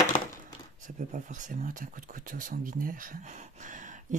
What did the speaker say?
Ça peut pas forcément être un coup de couteau sanguinaire.